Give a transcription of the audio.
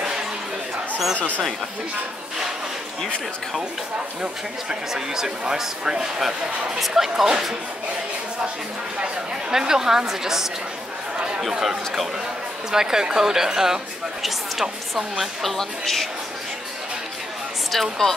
So as I was saying, I think usually it's cold milkshakes because they use it with ice cream, but it's quite cold. Maybe your hands are just... Your Coke is colder. Is my Coke colder? Oh. Just stopped somewhere for lunch. Still got